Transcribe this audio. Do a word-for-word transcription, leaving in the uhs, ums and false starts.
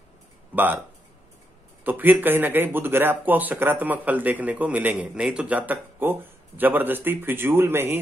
बार, तो फिर कहीं ना कहीं बुध ग्रह आपको सकारात्मक फल देखने को मिलेंगे। नहीं तो जातक को जबरदस्ती फिजूल में ही।